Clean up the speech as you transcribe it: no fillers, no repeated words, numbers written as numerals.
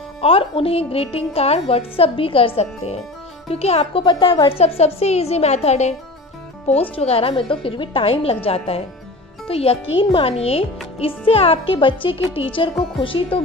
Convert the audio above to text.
और उन्हें greeting card WhatsApp भी कर सकते हैं, क्योंकि आपको पता है व्हाट्सएप सबसे इजी मेथड है। पोस्ट वगैरह में तो फिर भी टाइम लग जाता है। तो यकीन मानिए इससे आपके बच्चे की टीचर को खुशी तो